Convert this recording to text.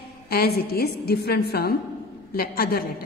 as it is different from other letter.